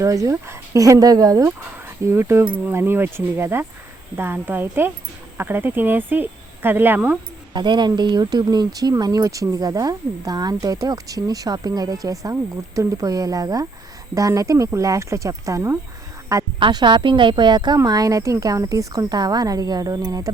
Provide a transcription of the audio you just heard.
రోజు ఏందో కాదు, యూట్యూబ్ మనీ వచ్చింది కదా, దాంతో అయితే అక్కడైతే తినేసి కదిలాము. అదేనండి, యూట్యూబ్ నుంచి మనీ వచ్చింది కదా, దాంతో అయితే ఒక చిన్న షాపింగ్ అయితే చేసాం గుర్తుండిపోయేలాగా. దాన్ని అయితే మీకు లాస్ట్లో చెప్తాను. ఆ షాపింగ్ అయిపోయాక మా ఆయన అయితే ఇంకేమైనా తీసుకుంటావా అని అడిగాడు. నేనైతే.